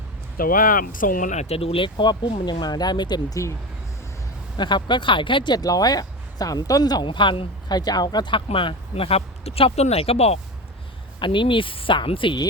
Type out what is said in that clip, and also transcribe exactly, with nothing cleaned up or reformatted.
แต่ว่าทรงมันอาจจะดูเล็กเพราะว่าพุ่มมันยังมาได้ไม่เต็มที่ นะครับ ก็ขายแค่เจ็ดร้อยสามต้นสองพันใครจะเอาก็ทักมานะครับ ชอบต้นไหนก็บอก อันนี้มีสามสี